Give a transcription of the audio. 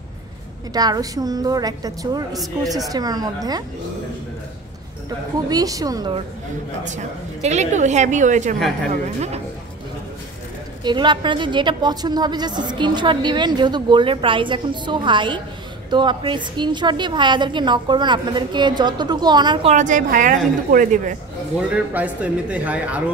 এটা আরো সুন্দর একটা চূড় স্ক্রু সিস্টেমের মধ্যে, এটা খুবই সুন্দর। আচ্ছা, এগুলো একটু হেভি ওয়েটের মধ্যে হবে। হ্যাঁ, এগুলো আপনাদের যেটা পছন্দ হবে জাস্ট স্ক্রিনশট দিবেন, যেহেতু গোল্ডের প্রাইস এখন সো হাই, তো আপনি স্ক্রিনশট দিয়ে ভাইয়াদেরকে নক করবেন, আপনাদেরকে যতটুকু অনার করা যায় ভাইয়ারা কিন্তু করে দিবে। গোল্ডের প্রাইস তো এমনিতেই হাই, আরো।